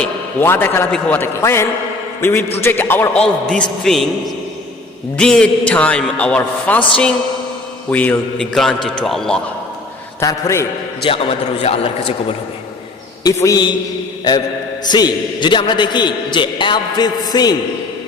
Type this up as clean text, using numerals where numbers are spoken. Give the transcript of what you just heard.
ওয়াদা খেলাফি হওয়া থেকে। When we will protect our all these things, that time our fasting will be granted to Allah. তারপরে যে আমাদের রোজা আল্লাহর কাছে কবুল হবে। If we see, যদি আমরা দেখি যে এভরিথিং।